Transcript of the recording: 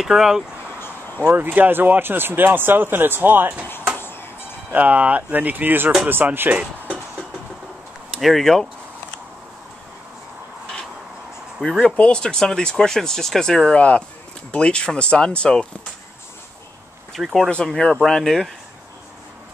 Her out, or if you guys are watching this from down south and it's hot, then you can use her for the sunshade. Here you go. We reupholstered some of these cushions just because they were bleached from the sun, so 3/4 of them here are brand new.